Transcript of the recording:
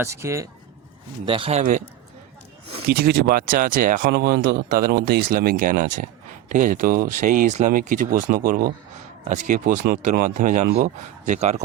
আজকে দেখা যাবে কিছু কিছু বাচ্চা আছে এখনও পর্যন্ত তাদের মধ্যে ইসলামিক জ্ঞান আছে, ঠিক আছে? তো সেই ইসলামিক কিছু প্রশ্ন করব আজকে, প্রশ্ন উত্তরের মাধ্যমে জানবো যে কার।